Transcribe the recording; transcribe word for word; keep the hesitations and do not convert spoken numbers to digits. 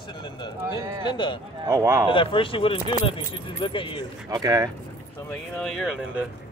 Linda. Oh, yeah. Linda. Oh wow. Because at first she wouldn't do nothing. She'd just look at you. Okay. So I'm like, you know, you're a Linda.